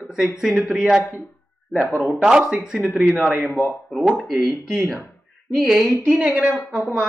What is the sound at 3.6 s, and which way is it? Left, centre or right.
Speech, left.